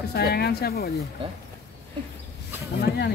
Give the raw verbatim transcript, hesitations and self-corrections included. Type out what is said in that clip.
Kesayangan siapa, Pak Ji? Hah? Anaknya nih.